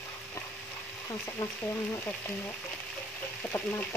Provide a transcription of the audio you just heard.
Masak nasi yang rada cepat matang.